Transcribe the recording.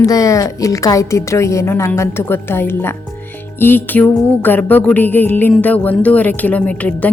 ಇಲ್ಲಿ ಕಾಯ್ತಿದ್ರೋ ಏನೋ ನಂಗಂತೂ ಗೊತ್ತಾಯಿಲ್ಲ. ಈ ಕ್ಯೂವು ಗರ್ಭಗುಡಿಗೆ ಇಲ್ಲಿಂದ 1.5 ಕಿಲೋಮೀಟ್ರ್ ಇದ್ದಂಗೆ.